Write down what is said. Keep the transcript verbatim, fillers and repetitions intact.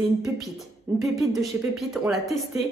C'est une pépite, une pépite de chez Pépite, on l'a testé.